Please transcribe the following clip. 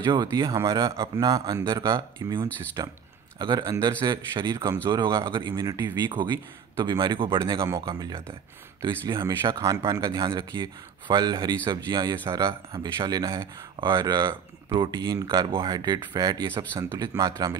वजह होती है हमारा अपना अंदर का इम्यून सिस्टम। अगर अंदर से शरीर कमज़ोर होगा, अगर इम्यूनिटी वीक होगी तो बीमारी को बढ़ने का मौका मिल जाता है। तो इसलिए हमेशा खान पान का ध्यान रखिए, फल, हरी सब्जियां ये सारा हमेशा लेना है और protein, carbohydrate, fat ये सब संतुलित मात्रा में।